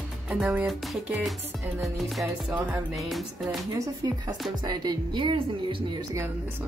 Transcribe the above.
And then we have Pickett, and then these guys still have names. And then here's a few customs that I did years and years and years ago, and this one.